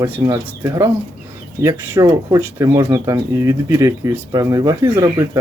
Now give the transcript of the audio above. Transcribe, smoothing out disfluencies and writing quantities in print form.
18 грам. Якщо хочете, можна там і відбір якоїсь певної ваги зробити.